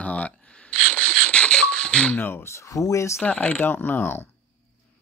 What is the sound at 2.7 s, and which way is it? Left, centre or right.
Speech, left.